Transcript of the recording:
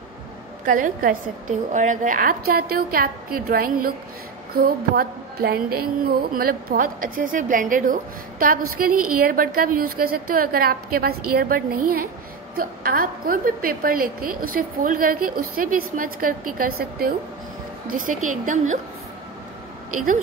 Colour कर सकते हो। और अगर आप चाहते हो कि आपकी ड्राइंग लुक हो बहुत ब्लेंडिंग हो, मतलब बहुत अच्छे से ब्लेंडेड हो, तो आप उसके लिए ईयरबड का भी यूज़ कर सकते हो। अगर आपके पास ईयरबड नहीं है तो आप कोई भी पेपर लेके उसे फोल्ड करके उससे भी स्मज करके कर सकते हो, जिससे कि एकदम लुक एकदम।